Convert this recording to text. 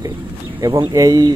এবং এই